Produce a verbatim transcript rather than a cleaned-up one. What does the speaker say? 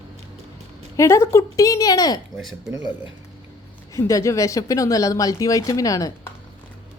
എടാ, അത് കുട്ടീന്റെയാണ്. വിശപ്പിനുള്ളല്ലേ? എന്റെ അജു, വിശപ്പിനൊന്നുമല്ല, അത് മൾട്ടി വൈറ്റമിൻ ആണ്.